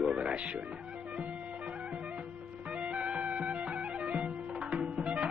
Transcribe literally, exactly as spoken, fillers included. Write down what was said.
Выращивания.